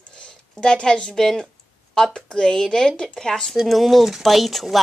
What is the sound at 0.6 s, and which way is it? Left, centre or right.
Speech, centre.